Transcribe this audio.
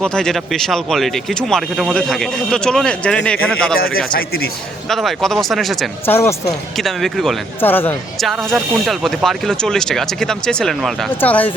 কথায় যেটা special quality কিছু মার্কেটের মধ্যে থাকে। তো চলুন জেনে নিই এখানে দাদা ভাইয়ের কাছে। 37। দাদা ভাই, কত বস্তা নিয়ে এসেছেন? 4 বস্তা। কি দামে বিক্রি করলেন? 4000। 4000 কুইন্টাল প্রতি, পার কিলো 40 টাকা। আচ্ছা, কি দাম চেয়েছিলেন মালটা? 4000।